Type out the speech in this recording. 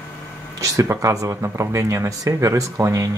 Часы показывают направление на север и склонение.